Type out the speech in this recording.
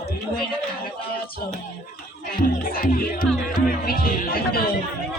ไปด้วยนะคะ แล้วก็ชม การสาธิต วิถีดั้งเดิม